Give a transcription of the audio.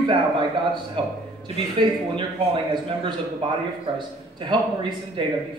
Vow by God's help to be faithful in your calling as members of the body of Christ, to help Maurice and Dana be